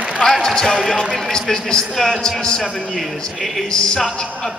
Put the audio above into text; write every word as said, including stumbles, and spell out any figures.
I have to tell you, I've been in this business thirty-seven years. It is such a